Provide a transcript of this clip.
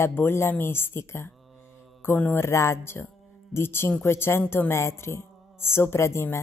Bolla mistica con un raggio di 500 metri sopra di me.